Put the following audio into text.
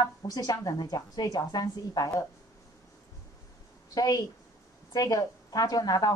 不是相等的角，所以角三是120，所以这个他就拿到。